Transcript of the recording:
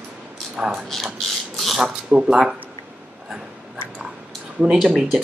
นะครับรูปลักษณ์ หน้ากากรุ่นนี้จะมี